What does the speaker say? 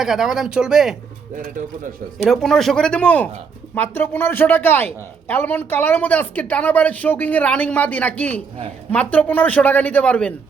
টাকা দাম চলবে? এটাও 1500। এটাও 1500 করে দেবো। হ্যাঁ। মাত্র 1500 টাকায়। হ্যাঁ। অ্যালমন্ড কালারের মধ্যে আজকে টানা বাইরের শৌকিং এর রানিং মাদি নাকি? হ্যাঁ। মাত্র 1500 টাকা নিতে পারবেন।